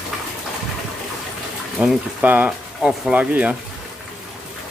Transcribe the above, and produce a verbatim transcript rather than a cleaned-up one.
Dan kita off lagi ya.